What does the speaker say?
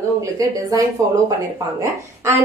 உங்களுக்கு design follow பண்ணிருப்பாங்க. And